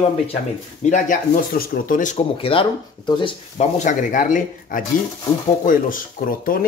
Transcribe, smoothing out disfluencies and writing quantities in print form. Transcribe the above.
Bechamel. Mira ya nuestros crotones como quedaron. Entonces vamos a agregarle allí un poco de los crotones.